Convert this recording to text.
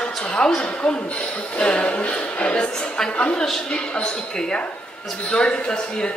Zu Hause bekommen. Und das ist ein anderer Schritt als IKEA. Das bedeutet, dass wir